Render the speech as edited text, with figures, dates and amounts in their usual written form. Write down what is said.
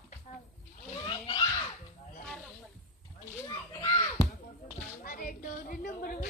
అరే door number.